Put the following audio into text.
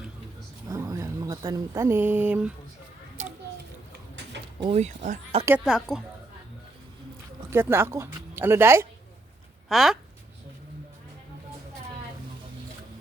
Oh, ayan, mga tanim-tanim. Uy, akyat na ako. Akyat na ako. Ano, Day? Ha?